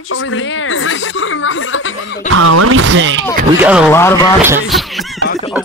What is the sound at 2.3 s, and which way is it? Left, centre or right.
Speech, right.